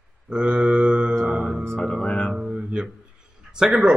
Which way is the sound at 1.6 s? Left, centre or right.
Centre.